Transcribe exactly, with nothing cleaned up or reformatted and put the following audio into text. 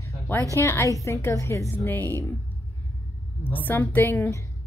Why can't I think of his name? Something.